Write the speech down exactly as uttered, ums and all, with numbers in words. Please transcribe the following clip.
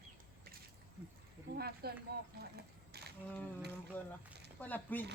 ผู้หาเกินบอกหอย อืมเกินละเปิ้นละปี.